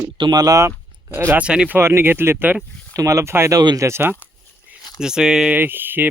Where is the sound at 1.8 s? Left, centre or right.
Right.